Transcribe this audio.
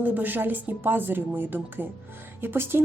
Безжалісні пазурі в мої думки. Я постійно